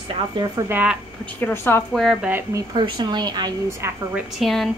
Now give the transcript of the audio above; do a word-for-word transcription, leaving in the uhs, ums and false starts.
Out there for that particular software, but me personally, I use Acrorip ten.